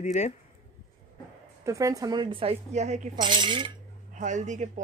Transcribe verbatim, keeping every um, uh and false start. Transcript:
धीरे। तो फ्रेंड्स, हम लोगों ने डिसाइड किया है कि फाइनली हल्दी के।